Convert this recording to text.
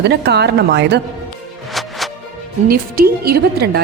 കാരണമായത്. നിഫ്റ്റി 22.